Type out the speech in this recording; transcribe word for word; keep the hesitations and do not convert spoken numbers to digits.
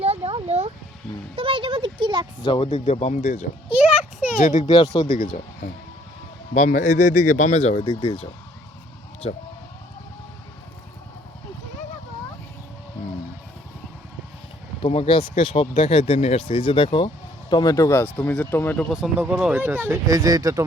লো লো। হুম। তোমার এটার মধ্যে কি লাগছে? যাও, ওদিক দিয়ে বাম দিয়ে যাও। কি লাগছে? যেদিক দিয়ে আসছো ওদিকে যাও। হ্যাঁ, বামে, এই এদিকে বামে যাও, এদিক দিয়ে যাও, যাও। এখানে যাবো। হুম। তোমাকে আজকে সব দেখাইতে নিয়ে আসছি। এই যে দেখো টমেটো গাছ, তুমি যে টমেটো পছন্দ করো, এটা সে- এই যে এটা।